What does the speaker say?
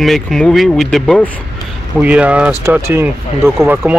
Make movie with the both. We are starting, donc on va commencer.